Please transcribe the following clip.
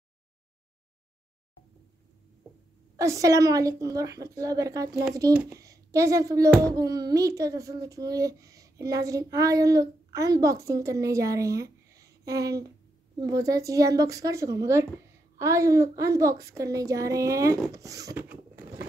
अस्सलामुअलैकुम वरहमतुल्लाहि वबरकातुहू। नाज़रीन, कैसे हैं सब लोग? उम्मीद करता हूँ सब लोग होंगे। नाज़रीन, आज हम लोग अनबॉक्सिंग करने जा रहे हैं एंड बहुत सारी चीज़ें अनबॉक्स कर चुका हूँ, मगर आज हम लोग अनबॉक्स करने जा रहे हैं।